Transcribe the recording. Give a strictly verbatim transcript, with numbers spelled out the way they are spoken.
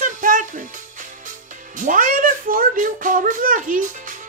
And Patrick. Why are the four leaf clover lucky?